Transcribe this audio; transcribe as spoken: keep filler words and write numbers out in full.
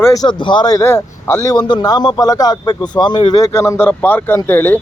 ಪ್ರವೇಶ ದ್ವಾರ ಇದೆ, ಅಲ್ಲಿ ಒಂದು ನಾಮಫಲಕ ಹಾಕಬೇಕು, ಸ್ವಾಮಿ ವಿವೇಕಾನಂದರ ಪಾರ್ಕ್ ಅಂತೇಳಿ.